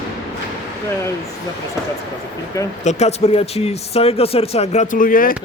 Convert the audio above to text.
To ja już zaproszę Kacpra za chwilkę. To Kacper, ja Ci z całego serca gratuluję.